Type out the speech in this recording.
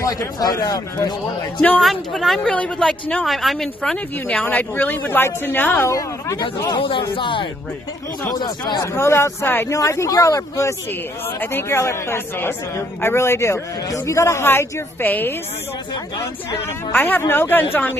Like a played out question. No, but I really would like to know. I'm in front of you now, and I really would like to know. Because it's cold outside. It's cold outside. It's cold outside. No, I think y'all are pussies. I think y'all are pussies. I really do. Because if you got to hide your face, I have no guns on me.